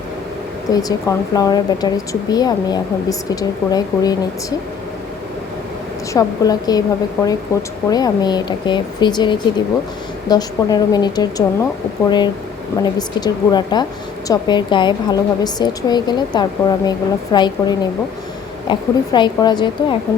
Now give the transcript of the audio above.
তো এই যে কর্নফ্লাওয়ারের ব্যাটারে চুবিয়ে আমি এখন বিস্কিটের গুঁড়ায় গড়িয়ে নিচ্ছি। সবগুলাকে এভাবে করে কোট করে আমি এটাকে ফ্রিজে রেখে দিব 10-15 মিনিটের জন্য। উপরের মানে বিস্কিটের গুঁড়াটা চপের গায়ে ভালোভাবে সেট হয়ে গেলে তারপর আমি এগুলো ফ্রাই করে নেব। এখনই ফ্রাই করা যেত, এখন।